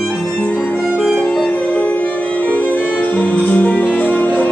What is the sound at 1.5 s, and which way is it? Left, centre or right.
Music, left.